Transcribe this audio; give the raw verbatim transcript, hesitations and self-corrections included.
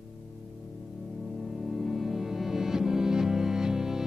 (no speech)